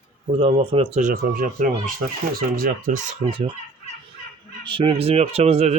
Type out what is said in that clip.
Burada bakım yaptıracaklarmış, yaptıramamışlar. Neyse biz yaptırırız, sıkıntı yok. Şimdi bizim yapacağımız nedir?